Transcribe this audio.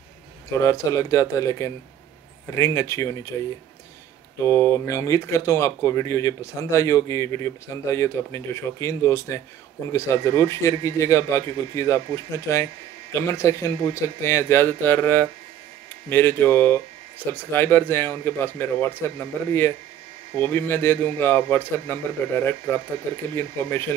थोड़ा अरसा लग जाता है, लेकिन रिंग अच्छी होनी चाहिए। तो मैं उम्मीद करता हूँ आपको वीडियो ये पसंद आई होगी। वीडियो पसंद आई है तो अपने जो शौकीन दोस्त हैं उनके साथ ज़रूर शेयर कीजिएगा। बाकी कोई चीज़ आप पूछना चाहें कमेंट सेक्शन पूछ सकते हैं। ज़्यादातर मेरे जो सब्सक्राइबर्स हैं उनके पास मेरा व्हाट्सएप नंबर भी है, वो भी मैं दे दूँगा। आप व्हाट्सएप नंबर पर डायरेक्ट रब्ता करके भी इंफॉर्मेशन।